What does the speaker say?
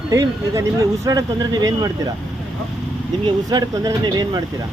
Time ಈಗ ನಿಮಗೆ ಉಸಿರಾಟಕ್ಕೆ ತೊಂದರೆ ನೀವೇನು ಮಾಡ್ತೀರಾ? ನಿಮಗೆ ಉಸಿರಾಟಕ್ಕೆ ತೊಂದರೆ ನೀವೇನು ಮಾಡ್ತೀರಾ?